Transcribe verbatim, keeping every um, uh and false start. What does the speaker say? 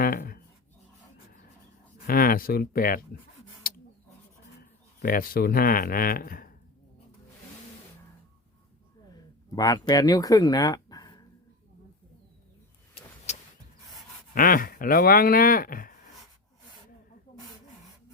ห้าศูนย์แปด แปดศูนย์ห้านะ บาทแปดนิ้วครึ่งนะ อ่ะ ระวังนะ